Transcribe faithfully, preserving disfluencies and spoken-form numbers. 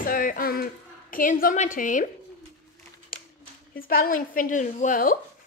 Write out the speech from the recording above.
So, um, Kian's on my team. He's battling Fintan as well.